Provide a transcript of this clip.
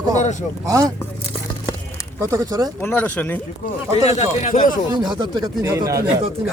হ্যাঁ, কত কিছু রে? 1500 নি। কত? 3000 টাকা, 3000, 3000, 3000।